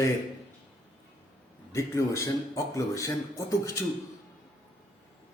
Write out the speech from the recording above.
Declaration, অক্লেরেশন, কত কিছু।